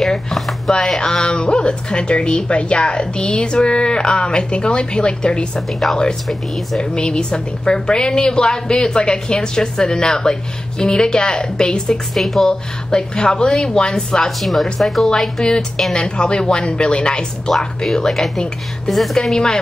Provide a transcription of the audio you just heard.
But whoa, that's kind of dirty. But yeah, these were, I think I only paid like 30 something dollars for these, or maybe something for brand new black boots. Like, I can't stress it enough. Like, you need to get basic staple, like probably one slouchy motorcycle like boot, and then probably one really nice black boot. Like, I think this is gonna be my